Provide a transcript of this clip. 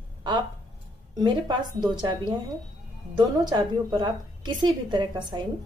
आप, मेरे पास दो चाबियां हैं, दोनों चाबियों पर आप किसी भी तरह का साइन।